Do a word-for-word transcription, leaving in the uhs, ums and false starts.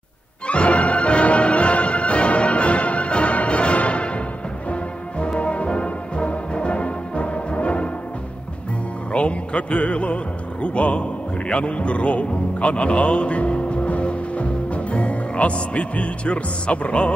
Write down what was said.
Громко пела труба, грянул гром канонады. Красный Питер собрал.